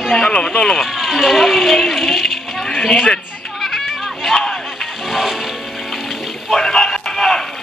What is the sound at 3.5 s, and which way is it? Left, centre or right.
Music, centre.